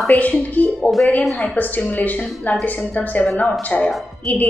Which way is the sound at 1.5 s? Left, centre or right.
Left.